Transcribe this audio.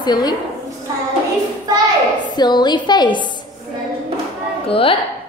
Silly. Silly face. Silly face. Good.